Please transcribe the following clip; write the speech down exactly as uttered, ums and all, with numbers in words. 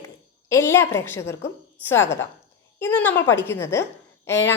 എല്ലാ പ്രേക്ഷകർക്കും സ്വാഗതം. ഇന്ന് നമ്മൾ പഠിക്കുന്നത് ഏഴാം.